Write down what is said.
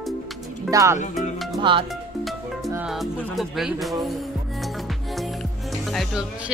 ডাল, ভাত, ফুলকপি, আর এটা হচ্ছে।